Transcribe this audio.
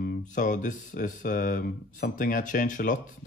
So this is something I changed a lot.